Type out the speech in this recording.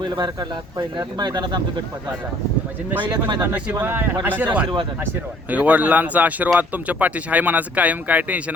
बैल बाहेर काढला, पहिल्याच मैदानात आमचं गटपास झाला. म्हणजे पहिल्याच मैदानात, नशिबानं, वडिलांच्या आशीर्वादाने. आशीर्वाद. हे वडिलांचा आशीर्वाद तुमच्या पाठीशी आहे म्हणायचं कायम, काय टेन्शन.